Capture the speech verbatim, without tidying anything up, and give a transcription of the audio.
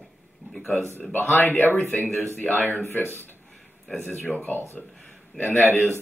Because behind everything there's the iron fist, as Israel calls it. And that is